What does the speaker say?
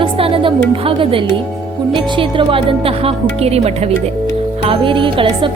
ದೇವಸ್ಥಾನದ ಮುಂಭಾಗದಲ್ಲಿ ಪುಣ್ಯಕ್ಷೇತ್ರವಾದಂತಹ ಹುಕ್ಕೇರಿ ಮಠವಿದೆ. ಹಾವೇರಿಗೆ ಕಳಸ.